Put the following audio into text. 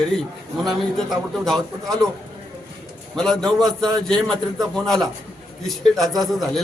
घरी, म्हणून आम्ही इथे ताबडतोब धावत पळत आलो. मला 9 वाजता जय म्हात्रेचा फोन आला की शेठ, असं असं झालेलं.